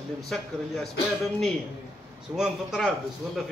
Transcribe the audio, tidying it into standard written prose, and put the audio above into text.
اللي مسكر لأسباب أمنية سواء في طرابلس ولا في.